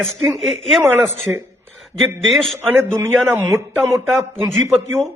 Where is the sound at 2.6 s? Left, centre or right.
Right.